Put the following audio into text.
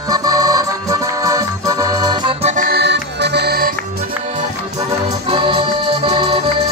(no speech)